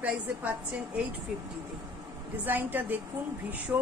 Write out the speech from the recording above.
প্রাইসে পাচ্ছেন 850-তে। ডিজাইনটা দেখুন, ভীষণ।